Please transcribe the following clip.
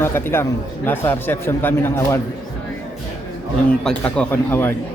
Mga katigang, nasa reception kami ng award. Yung pagkakuha ko ng award.